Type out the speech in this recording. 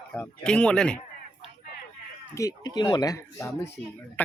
ครับ กี่งวดแล้วนี่กี่งวดแล้ว สามหรือสี่